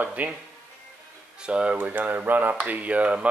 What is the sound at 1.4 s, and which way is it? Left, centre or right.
Speech, centre.